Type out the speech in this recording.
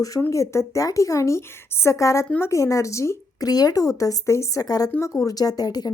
शोषून घेतं. त्या ठिकाणी सकारात्मक एनर्जी क्रिएट होत असते, सकारात्मक ऊर्जा त्या ठिकाणी.